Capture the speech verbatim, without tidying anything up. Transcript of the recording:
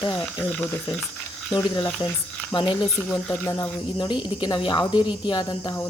ಹೇಳ್ಬೋದು ಫ್ರೆಂಡ್ಸ್. ನೋಡಿದ್ರಲ್ಲ ಫ್ರೆಂಡ್ಸ್, ಮನೆಯಲ್ಲೇ ಸಿಗುವಂಥದ್ದನ್ನ ನಾವು ಇದು ನೋಡಿ, ಇದಕ್ಕೆ ನಾವು ಯಾವುದೇ ರೀತಿಯಾದಂತಹ.